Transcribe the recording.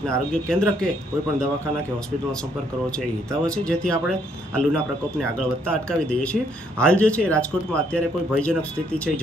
આરોગ્ય કેન્દ્ર કે કોઈપણ દવાખાના કે હોસ્પિટલનો સંપર્ક કરવો છે એ હિતાવહ છે, જેથી આપણે આ લૂના પ્રકોપને આગળ વધતા અટકાવી દઈએ છીએ. હાલ જે છે રાજકોટમાં અત્યારે કોઈ ભયજનક સ્થિતિ છે.